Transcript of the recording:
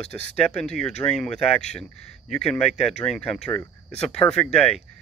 Is to step into your dream with action. You can make that dream come true. It's a perfect day.